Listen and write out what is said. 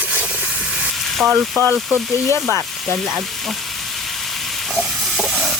অল্প অল্প দিয়ে বাটতে লাগবো।